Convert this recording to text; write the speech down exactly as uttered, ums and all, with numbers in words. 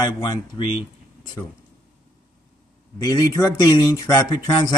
One three two. Daily drug dealing, traffic transactions.